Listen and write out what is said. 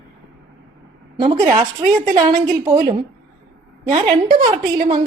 നമുക്ക് രാഷ്ട്രീയത്തിലാണെങ്കിൽ പോലും ഞാൻ രണ്ട് പാർട്ടിയിലും.